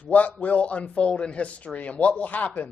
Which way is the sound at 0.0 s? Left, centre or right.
Left.